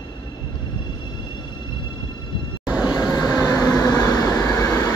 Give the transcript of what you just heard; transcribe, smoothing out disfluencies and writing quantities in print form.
(no speech)